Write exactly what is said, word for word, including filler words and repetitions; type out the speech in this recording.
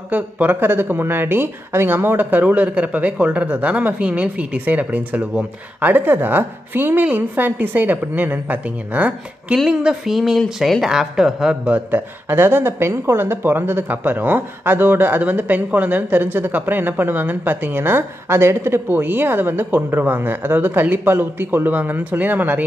பிறக்கிறதுக்கு முன்னாடி அவங்க அம்மாவோட கருவில் இருக்கிறப்பவே கொல்றதை தான் நம்ம ஃபீமேல் ஃபீட்டிசைட் அப்படின்னு சொல்லுவோம். அடுத்ததாக ஃபீமேல் இன்ஃபான்டிசைட் அப்படின்னு என்னென்னு பார்த்தீங்கன்னா killing the female child after her birth. அதாவது அந்த பெண் குழந்தை பிறந்ததுக்கு அப்புறம் அதோட அது வந்து பெண் குழந்தைன்னு தெரிஞ்சதுக்கப்புறம் என்ன பண்ணுவாங்கன்னு பார்த்தீங்கன்னா அதை எடுத்துகிட்டு போய் அதை வந்து கொன்றுவாங்க. அதாவது கள்ளிப்பால் ஊற்றி கொல்லுவாங்கன்னு சொல்லி நம்ம நிறைய